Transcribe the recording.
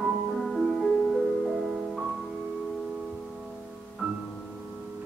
(no speech)